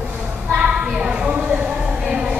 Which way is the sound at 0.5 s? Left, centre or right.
Centre.